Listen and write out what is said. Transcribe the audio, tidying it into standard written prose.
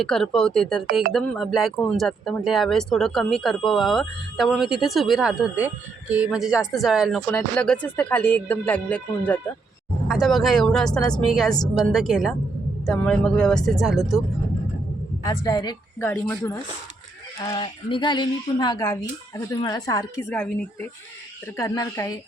करपवते तर ते एकदम ब्लॅक होऊन जातं. तर म्हटलं यावेळेस थोडं कमी करपवावं, त्यामुळे मी तिथेच उभी राहत होते की म्हणजे जास्त जळायला नको, नाही तर लगेचच ते खाली एकदम ब्लॅक ब्लॅक होऊन जातं. आता बघा, एवढं असतानाच मी गॅस बंद केला, त्यामुळे मग व्यवस्थित झालं तूप. आज डायरेक्ट गाडीमधूनच निघाले मी पुन्हा गावी. आता तुम्ही मला सारखीच गावी निघते, तर करणार काय?